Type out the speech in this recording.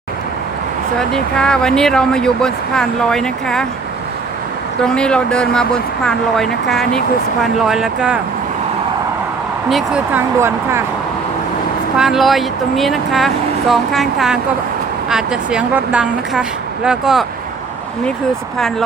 สวัสดีค่ะ วันนี้เรามาอยู่บนสะพานลอยนะคะ ตรงนี้เราเดินมาบนสะพานลอยนะคะ นี่คือสะพานลอยแล้วก็ นี่คือทางด่วนค่ะ สะพานลอยอยู่ตรงนี้นะคะสองข้างทางก็อาจจะเสียงรถดังนะคะ แล้วก็นี่คือสะพานลอย